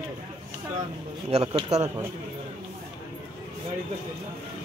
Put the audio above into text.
याला कट करा थोडा.